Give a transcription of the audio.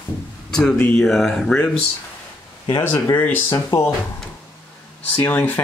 To the ribs. It has a very simple ceiling fan.